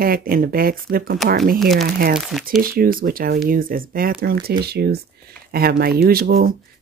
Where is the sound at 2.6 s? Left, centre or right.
Right.